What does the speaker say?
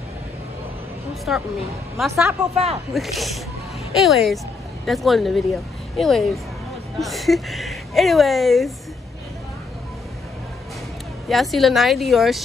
Don't start with me. My side profile. Anyways, that's going in the video. Anyways. Anyways. Y'all see Lanaya Dior.